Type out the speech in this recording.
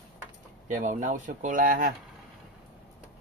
Chè màu nâu sô cô la ha.